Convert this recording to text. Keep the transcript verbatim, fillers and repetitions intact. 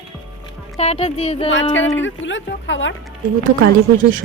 Tata দিয়ে দাও। মাঝখানে কিছু তুলো তো খাবার। যেহেতু কালী পুজোর।